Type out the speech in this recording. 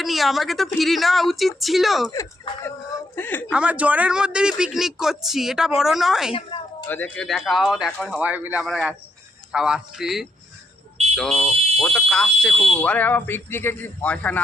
নিয়ে আমাকে তো ফিরিয়ে নেওয়া উচিত ছিল। আমার জ্বরের মধ্যে আমি পিকনিক করছি, এটা বড় নয়। ওদেরকে দেখাও, দেখো সবাই মিলে আমরা সব আসছি। তো ও তো কাশছে খুব। আরে আমার পিকনিকে কি পয়সা না।